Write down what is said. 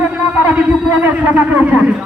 তারা কিন্তু গোলের দেখা পেয়েছে।